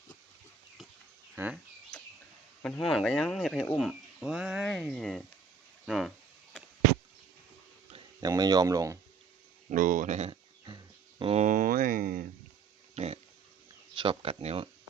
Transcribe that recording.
ฮะ มันฮ้อนก็ยังอยากให้อุ้ม ว้าย เนาะ ยังไม่ยอมลง ดูนะฮะ โอ้ย เนี่ย ชอบกัดนิ้ว